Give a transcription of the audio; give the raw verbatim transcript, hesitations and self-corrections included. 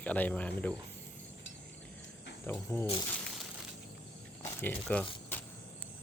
อะไรมาไม่รู้ เต้าหู้ เนี่ยก็